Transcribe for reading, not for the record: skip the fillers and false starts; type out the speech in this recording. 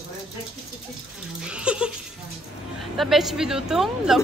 За байж бид удам.